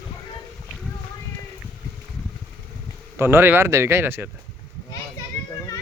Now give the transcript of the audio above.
તો નરી વાર દેવી કઈ રાશિ હતા?